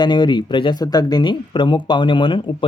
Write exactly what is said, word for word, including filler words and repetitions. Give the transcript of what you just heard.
जानेवारी प्रजासत्ताक दिनी प्रमुख पाहुणे म्हणून उपस्थित.